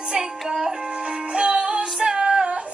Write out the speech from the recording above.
Take our clothes off.